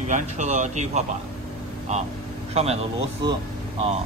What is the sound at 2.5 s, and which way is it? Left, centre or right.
Speech, right.